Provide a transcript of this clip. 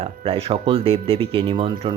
প্রায় সকল দেবদেবীকে নিমন্ত্রণ।